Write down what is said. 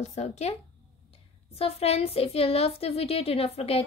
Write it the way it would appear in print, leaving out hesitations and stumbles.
Okay, so friends, if you love the video, do not forget.